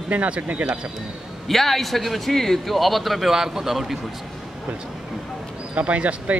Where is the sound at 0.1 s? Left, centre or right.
Right.